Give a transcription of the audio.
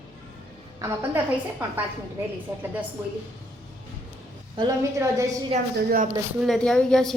આમાં 15 થઈ છે, પણ 5 મિનિટ વહેલી છે એટલે 10 બોલી. હલો મિત્રો, જય શ્રી રામ. તો જો આપણે સ્કૂલેથી આવી ગયા છીએ.